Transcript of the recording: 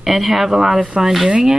and have a lot of fun doing it.